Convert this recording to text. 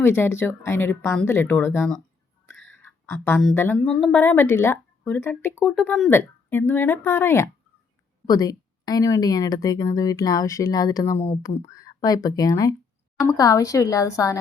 വിചാരിച്ചു അതിനൊരു പന്തലിട്ട് കൊടുക്കാമെന്ന്. ആ പന്തലെന്നൊന്നും പറയാൻ പറ്റില്ല, ഒരു തട്ടിക്കൂട്ട് പന്തൽ എന്ന് വേണേൽ പറയാം. അപ്പോൾ അതിന് വേണ്ടി ഞാൻ എടുത്തേക്കുന്നത് വീട്ടിൽ ആവശ്യമില്ലാതിരുന്ന മോപ്പും പൈപ്പൊക്കെയാണേ. നമുക്ക് ആവശ്യമില്ലാത്ത സാധനം.